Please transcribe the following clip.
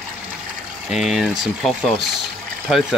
And some pothos.